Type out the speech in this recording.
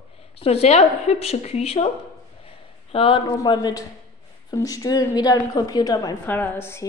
Ist eine sehr hübsche Küche. Ja, nochmal mit 5 Stühlen, wieder ein Computer. Mein Vater ist hier.